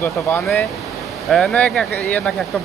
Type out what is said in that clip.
Przygotowany. No jednak jak to